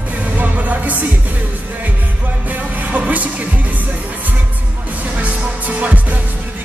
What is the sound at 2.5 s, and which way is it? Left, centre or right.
Music, right.